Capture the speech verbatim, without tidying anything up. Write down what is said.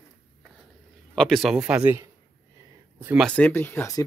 Ó, pessoal, vou fazer. Vou filmar sempre assim.